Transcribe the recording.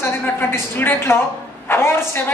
చదివినటువంటి స్టూడెంట్లో 470.